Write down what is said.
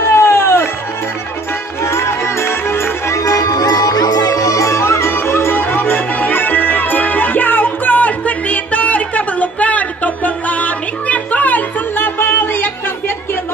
Я у Коль в коридоре каблуками топала, меня Коля целовала, я конфетки.